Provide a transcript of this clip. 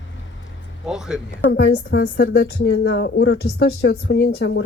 Po hymnie. Witam Państwa serdecznie na uroczystości odsłonięcia mur.